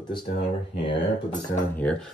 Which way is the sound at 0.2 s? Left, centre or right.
Left.